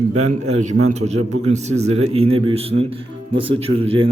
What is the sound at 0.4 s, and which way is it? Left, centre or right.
Speech, right.